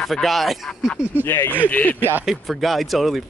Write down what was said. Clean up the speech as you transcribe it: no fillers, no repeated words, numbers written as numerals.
Forgot. Yeah, you did. Yeah, I forgot. I totally.